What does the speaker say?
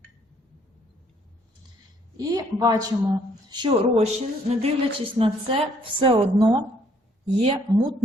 І бачимо, що розчин, не дивлячись на це, все одно є мутним.